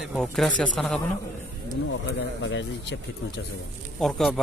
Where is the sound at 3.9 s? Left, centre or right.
Centre.